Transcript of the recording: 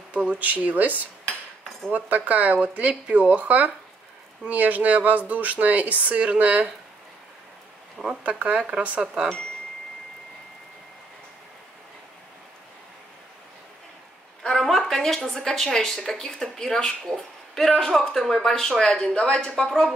Получилось. Вот такая вот лепеха. Нежная, воздушная и сырная. Вот такая красота. Аромат, конечно, закачаешься каких-то пирожков. Пирожок-то мой большой один. Давайте попробуем.